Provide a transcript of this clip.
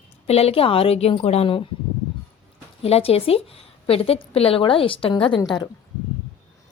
పిల్లలకి ఆరోగ్యం కూడాను. ఇలా చేసి పెడితే పిల్లలు కూడా ఇష్టంగా తింటారు.